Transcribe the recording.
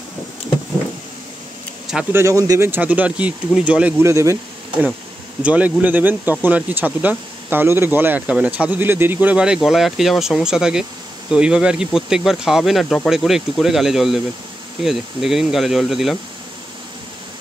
ছাতুটা যখন দেবেন, ছাতুটা আর কি একটুখানি জলে গুলে দেবেন, এ না জলে গুলে দেবেন, তখন আর কি ছাতুটা তাহলে ওদের গলায় আটকাবে না। ছাতু দিলে দেরি করে বাড়ে, গলায় আটকে যাওয়ার সমস্যা থাকে। তো এইভাবে আর কি প্রত্যেকবার খাওয়াবেন আর ড্রপারে করে একটু করে গালে জল দেবেন, ঠিক আছে। দেখে নিন, গালে জলটা দিলাম।